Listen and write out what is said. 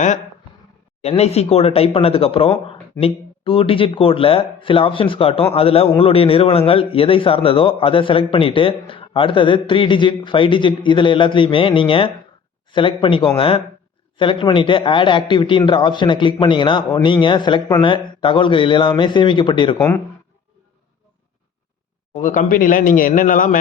NIC கோடை type பண்ணதுக்கப்புறம் 2 digit கோடில் சில ஆப்ஷன்ஸ் காட்டும். அதில் உங்களுடைய நிறுவனங்கள் எதை சார்ந்ததோ அதை செலக்ட் பண்ணிவிட்டு அடுத்தது 3 டிஜிட், 5 டிஜிட் இதில் எல்லாத்துலேயுமே நீங்கள் செலக்ட் பண்ணிக்கோங்க. செலக்ட் பண்ணிவிட்டு ஆட் ஆக்டிவிட்டின்ற ஆப்ஷனை கிளிக் பண்ணிங்கன்னா நீங்கள் செலக்ட் பண்ண தகவல்கள் எல்லாமே சேமிக்கப்பட்டிருக்கும். உங்கள் கம்பெனியில் நீங்கள் என்னென்னலாம்